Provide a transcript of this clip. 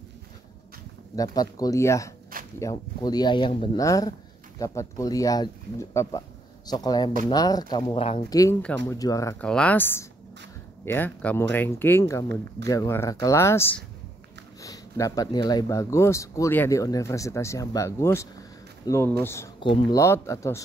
Dapat kuliah yang benar, dapat kuliah apa, sekolah yang benar, kamu ranking, kamu juara kelas, ya, kamu ranking, kamu juara kelas, dapat nilai bagus, kuliah di universitas yang bagus, lulus cum laude atau.